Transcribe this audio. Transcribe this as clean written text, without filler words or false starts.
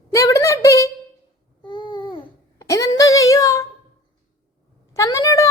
ഇത് എവിടുന്ന് കിട്ടി? ഇതെന്തോ ചെയ്യുവാ? ചന്ദനയിടുവാ?